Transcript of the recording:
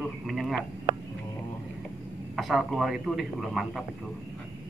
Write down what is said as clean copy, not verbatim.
Menyengat. Oh. Asal keluar itu deh udah mantap itu.